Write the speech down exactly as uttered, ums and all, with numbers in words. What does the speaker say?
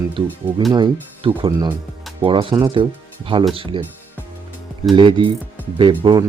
কিন্তু অভিনয়ই তুখোড় নন, পড়াশোনাতেও ভালো ছিলেন। Lady Brabourne.